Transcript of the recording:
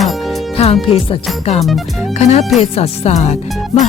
พ ทางเภสัชกรรม คณะเภสัชศาสตร์ ม